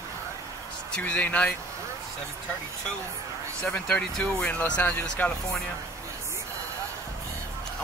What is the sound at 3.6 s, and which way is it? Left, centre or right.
Speech, centre.